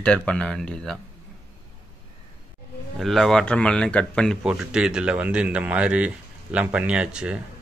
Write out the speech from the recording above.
Filter பண்ண வேண்டியதுதான். எல்லா வாட்டர்மெலனையும் கட் பண்ணி போட்டுட்டு இதில் வந்து இந்த மாதிரி எல்லாம் பண்ணியாச்சு.